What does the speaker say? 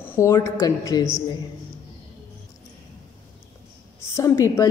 Hot countries में। Some people